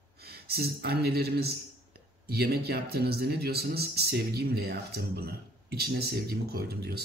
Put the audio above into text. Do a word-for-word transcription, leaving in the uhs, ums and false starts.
Siz annelerimiz yemek yaptığınızda ne diyorsunuz? Sevgimle yaptım bunu. İçine sevgimi koydum diyorsunuz.